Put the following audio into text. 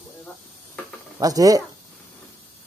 Mas Dek.